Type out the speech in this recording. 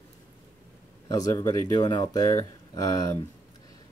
How's everybody doing out there?